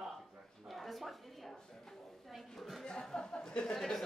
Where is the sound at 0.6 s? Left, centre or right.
Centre.